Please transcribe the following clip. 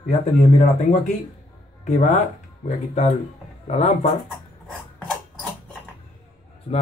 Fíjate bien, mira, la tengo aquí, que va, voy a quitar la lámpara. Es una